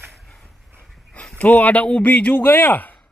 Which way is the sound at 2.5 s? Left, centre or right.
Left.